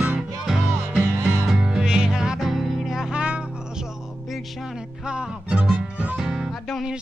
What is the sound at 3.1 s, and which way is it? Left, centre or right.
Music, right.